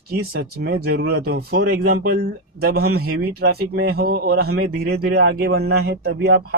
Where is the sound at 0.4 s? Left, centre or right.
Right.